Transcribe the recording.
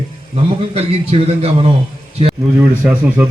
నమ్మకం కలిగించే విధంగా మనం నూజివీడు శాసనసభ.